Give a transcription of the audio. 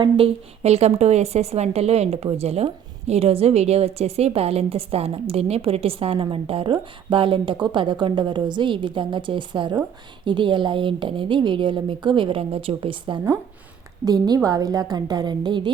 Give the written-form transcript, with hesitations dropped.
అండి, welcome to SS వంటలు ఎండు పూజలు. ఈరోజు వీడియో వచ్చేసి బాలెంత స్థానం. దీన్ని పురిటి స్థానం అంటారు. బాలెంతకు 11వ రోజు ఈ విధంగా చేస్తారు. ఇది ఎలా ఏంటనేది వీడియోలో మీకు వివరంగా చూపిస్తాను. దీన్ని వావిలాక్ అంటారండి. ఇది.